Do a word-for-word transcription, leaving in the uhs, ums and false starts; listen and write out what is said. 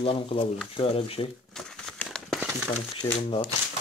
Kullanım kılavuzu. Şöyle bir şey. Bir tane bir şey bunu da at.